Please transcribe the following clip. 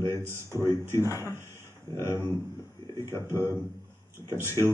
Projectiel. Ik heb schilderijen.